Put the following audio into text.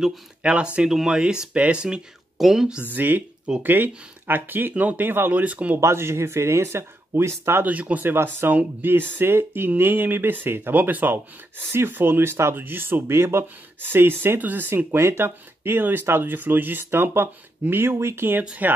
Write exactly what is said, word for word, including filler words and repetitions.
Ela sendo uma espécime com Z, ok? Aqui não tem valores como base de referência o estado de conservação B C e nem M B C, tá bom, pessoal? Se for no estado de soberba, seiscentos e cinquenta e no estado de flor de estampa, mil e quinhentos reais.